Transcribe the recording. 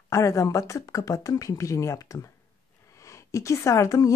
Aradan batıp kapattım, pimpirini yaptım. 2 sardım.